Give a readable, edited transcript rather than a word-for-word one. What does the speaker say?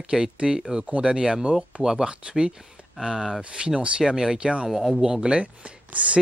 Qui a été condamné à mort pour avoir tué un financier américain ou anglais.